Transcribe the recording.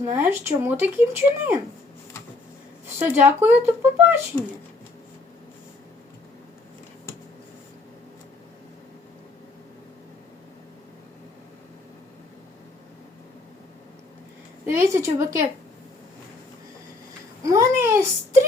Знаєш, чому ти Кім Чен Ын? Все, дякую, до побачення. Дивіться, чуваки. У мене є три.